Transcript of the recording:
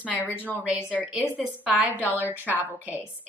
My original razor is this $5 travel case.